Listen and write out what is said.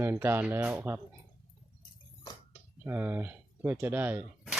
เนินการแล้วครับ เพื่อจะได้